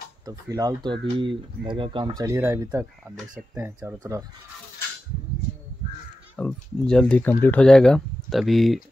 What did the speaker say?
तो फिलहाल तो अभी घर का काम चल ही रहा है अभी तक, आप देख सकते हैं चारों तरफ। अब जल्द ही कंप्लीट हो जाएगा तभी।